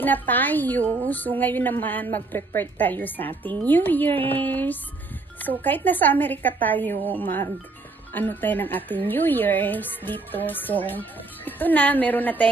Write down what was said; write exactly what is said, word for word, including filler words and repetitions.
Na tayo. So, ngayon naman, mag-prepare tayo sa ating New Year's. So, kahit nasa Amerika tayo, mag, ano tayo ng ating New Year's dito. So, ito na, meron na tayong